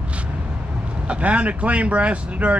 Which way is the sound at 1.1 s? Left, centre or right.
Right.